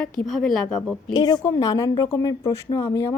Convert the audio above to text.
কিভাবে লাগাবো প্লিজ? এরকম নানান রকমের প্রশ্ন আমি আমার।